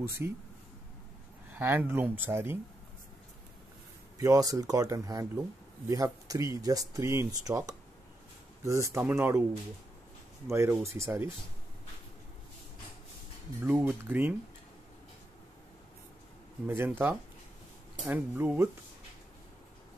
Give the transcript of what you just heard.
Oosi handloom saree, pure silk cotton handloom. We have three, just three in stock. This is Tamil Nadu Vaira Oosi sarees. Blue with green, magenta and blue with